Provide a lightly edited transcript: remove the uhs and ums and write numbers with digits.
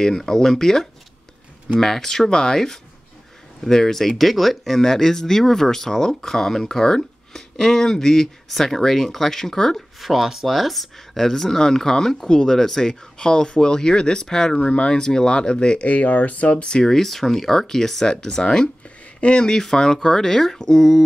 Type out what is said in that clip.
An Olympia, Max Revive. There's a Diglett, and that is the reverse holo common card. And the second Radiant Collection card, Froslass. That is an uncommon. Cool that it's a holofoil here. This pattern reminds me a lot of the AR sub-series from the Arceus set design. And the final card here. Ooh.